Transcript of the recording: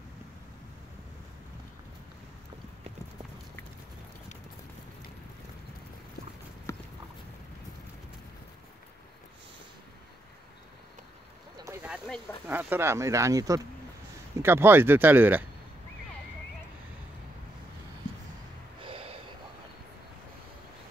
Mondom, hogy rád megy be. Hát rám irányítod. Inkább hajtsd őt előre.